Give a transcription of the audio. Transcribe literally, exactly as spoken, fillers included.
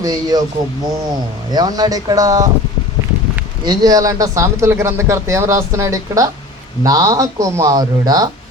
వేయకుము. ఏమన్నాడు ఇక్కడ? ఏం చేయాలంటే సామెతల గ్రంథకర్త ఏం రాస్తున్నాడు ఇక్కడ? నా కుమారుడా.